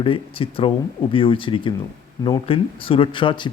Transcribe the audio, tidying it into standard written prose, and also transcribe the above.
ചിത്രവും ഉപയോഗിച്ചിരിക്കുന്നു. നോട്ടിൽ സുരക്ഷാ.